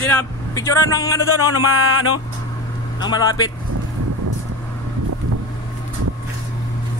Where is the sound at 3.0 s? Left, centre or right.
Centre.